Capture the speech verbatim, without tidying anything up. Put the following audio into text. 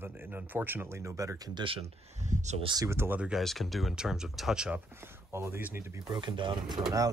In unfortunately no better condition. So we'll see what the leather guys can do in terms of touch-up. All of these need to be broken down and thrown out.